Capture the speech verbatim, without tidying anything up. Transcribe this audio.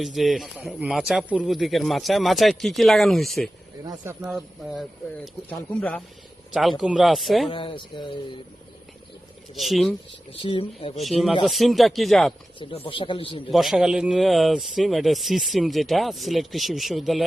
যে মাচা, পূর্ব দিকের মাচা, মাচায় কি কি লাগানো হয়েছে? এখানে আছে আপনার আহ, আহ, চাল কুমড়া। চাল কুমড়া আছে, তারপরে, এই, শিম। শিম, এরপরে শিম আছে। সিমটা কি জাত? সেটা বর্ষাকালীন শিম। বর্ষাকালীন আহ, সিম, এটা সি সিম, যেটা সিলেট কৃষি বিশ্ববিদ্যালয়।